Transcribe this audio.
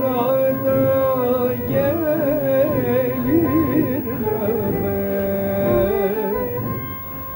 Da gelir nöbet.